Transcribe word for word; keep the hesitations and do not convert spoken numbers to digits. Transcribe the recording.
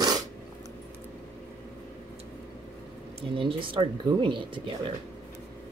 And then just start gooing it together.